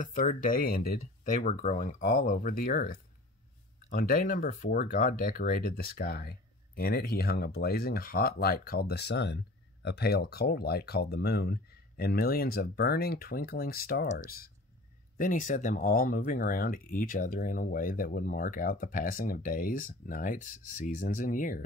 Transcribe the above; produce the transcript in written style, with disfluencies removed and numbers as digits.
The third day ended, they were growing all over the earth. On day number 4, God decorated the sky. In it he hung a blazing hot light called the sun, a pale cold light called the moon, and millions of burning, twinkling stars. Then he set them all moving around each other in a way that would mark out the passing of days, nights, seasons, and years.